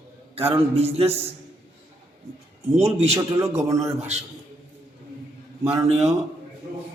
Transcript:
কারণ বিজনেস মূল বিষয়টা হলো গভর্নরের ভাষণ। মাননীয়।